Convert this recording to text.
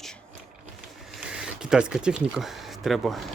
Китайська техніка, треба.